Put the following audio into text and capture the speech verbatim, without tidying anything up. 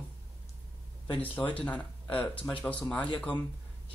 Wenn jetzt Leute in ein, äh, zum Beispiel aus Somalia kommen,